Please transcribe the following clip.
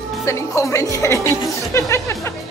Sendo inconveniente.